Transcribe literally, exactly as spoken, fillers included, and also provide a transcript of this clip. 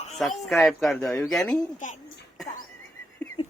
Subscribe કર દો એવું કે નહીં.